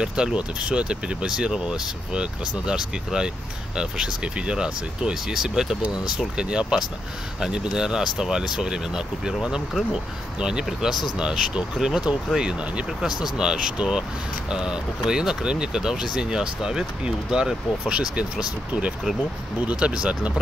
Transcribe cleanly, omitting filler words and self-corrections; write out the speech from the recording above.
Вертолеты, все это перебазировалось в Краснодарский край фашистской Федерации. То есть, если бы это было настолько не опасно, они бы, наверное, оставались во временно оккупированном Крыму. Но они прекрасно знают, что Крым — это Украина. Они прекрасно знают, что Украина Крым никогда в жизни не оставит, и удары по фашистской инфраструктуре в Крыму будут обязательно.